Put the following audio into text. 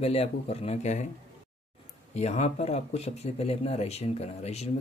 पहले आपको करना क्या है, यहाँ पर आपको सबसे पहले अपना रजिस्ट्रेशन करना है। रजिस्ट्रेशन में।